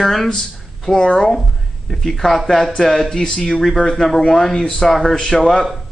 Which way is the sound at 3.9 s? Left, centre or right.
Centre.